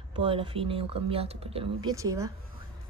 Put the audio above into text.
Poi alla fine ho cambiato perché non mi piaceva.